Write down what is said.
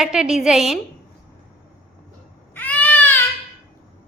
একটা ডিজাইন।